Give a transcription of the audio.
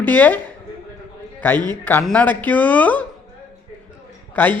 കുട്ടിയെ കൈ കണ്ണടയ്ക്കൂ. കൈ.